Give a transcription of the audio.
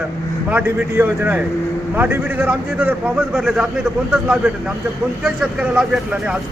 महाडीबीटी योजना आहे. महाडीबीटी जर आमच्या इथं जर फॉर्मच भरले जात नाही तर कोणताच लाभ भेटत नाही. आमच्या कोणत्याच शेतकऱ्याला लाभ भेटला नाही आज.